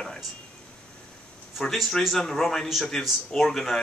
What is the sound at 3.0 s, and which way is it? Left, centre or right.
Speech, centre.